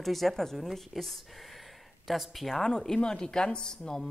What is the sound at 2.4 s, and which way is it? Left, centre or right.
Speech, centre.